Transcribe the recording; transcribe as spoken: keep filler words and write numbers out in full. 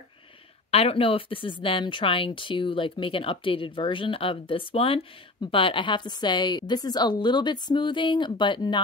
I don't know if this is them trying to like make an updated version of this one, but I have to say this is a little bit smoothing, but not.